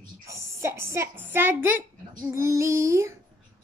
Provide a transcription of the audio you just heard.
Suddenly.